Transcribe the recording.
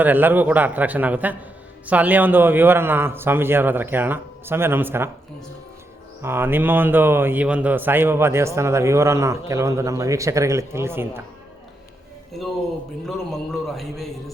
ಎಲ್ಲರಿಗೂ ಕೂಡ ಅಟ್ರಾಕ್ಷನ್ ಆಗುತ್ತೆ. ಸೊ ಅಲ್ಲಿಯ ಒಂದು ವಿವರನ ಸ್ವಾಮೀಜಿಯವರ ಹತ್ರ ಕೇಳೋಣ. ಸ್ವಾಮಿ, ನಮಸ್ಕಾರ. ನಿಮ್ಮ ಒಂದು ಈ ಒಂದು ಸಾಯಿಬಾಬಾ ದೇವಸ್ಥಾನದ ವಿವರನ ಕೆಲವೊಂದು ನಮ್ಮ ವೀಕ್ಷಕರಿಗೆ ತಿಳಿಸಿ ಅಂತ. ಇದು ಬೆಂಗಳೂರು ಮಂಗಳೂರು ಹೈವೇ.